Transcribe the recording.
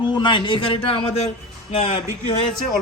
29, এই গাড়িটা আমাদের বিক্রি হয়েছে।